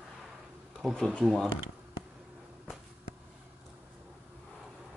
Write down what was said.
靠得住吗？